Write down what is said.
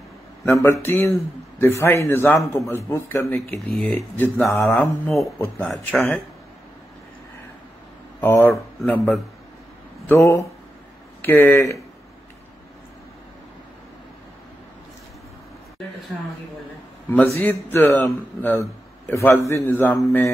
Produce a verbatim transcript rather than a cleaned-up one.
Number तीन, दिफाई निज़ाम को मजबूत करने के लिए जितना आराम हो उतना अच्छा है। और नंबर दो के मज़ीद हिफाजती निज़ाम में।